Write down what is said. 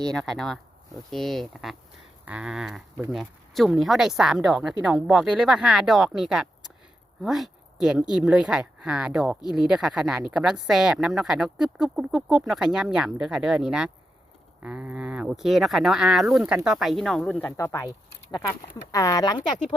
เนาะค่ะเนาะโอเคนะคะ เบิ่งเนี่ยจุ่มนี่เขาได้สามดอกนะพี่น้องบอกได้เลยว่าห้าดอกนี่ค่ะ โอ้ยเก่งอิ่มเลยค่ะห้าดอกอีหลีเด้อค่ะขนาดนี้กำลังแซ่บน้ำเนาะค่ะเนาะกึบกึบกึบกึบกึบเนาะค่ะย่ำย่ำเด้อค่ะเด้อนี่นะ โอเคเนาะค่ะเนาะรุ่นกันต่อไปพี่น้องรุ่นกันต่อไปนะคะ หลังจากที่